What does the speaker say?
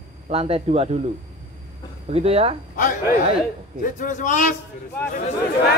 Lantai 2 dulu. Begitu ya? Baik. Oke. Mas.